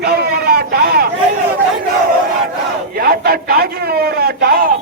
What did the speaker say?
ಹೋರಾಟ ಯಾತಕ್ಕಾಗಿ ಹೋರಾಟ?